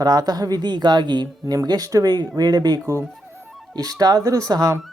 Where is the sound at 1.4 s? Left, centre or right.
Right.